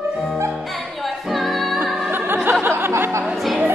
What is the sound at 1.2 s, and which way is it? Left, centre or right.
Music, centre.